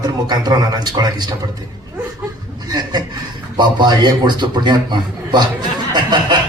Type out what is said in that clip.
ಅದ್ರ ಮುಖಾಂತರ ನಾನು ಹಂಚ್ಕೊಳಕ್ ಇಷ್ಟಪಡ್ತೀನಿ. ಪಾಪ ಏ ಕೊಡಿಸ್ತು ಪುಣ್ಯಾತ್ಮ ಬಾ.